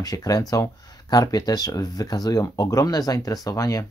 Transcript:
Się kręcą. Karpie też wykazują ogromne zainteresowanie.